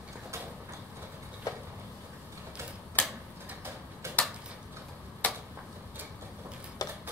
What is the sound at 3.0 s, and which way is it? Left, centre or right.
Tick-tock, left.